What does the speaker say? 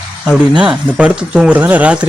அப்படின்னா இந்த படுத்து தூங்குறதுனால ராத்திரி.